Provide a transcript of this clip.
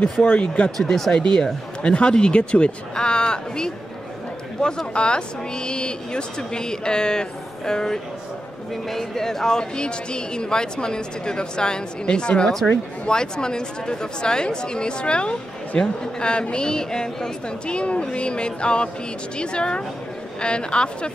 Before you got to this idea, and how did you get to it? We, both of us, we used to be, we made our PhD in Weizmann Institute of Science in Israel. In what, sorry? Weizmann Institute of Science in Israel. Yeah. Me and Konstantin, we made our PhD there. And after